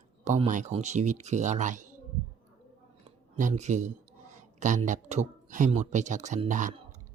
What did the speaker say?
เป้าหมายของชีวิตคืออะไร นั่นคือการดับทุกข์ให้หมดไปจากสันดาน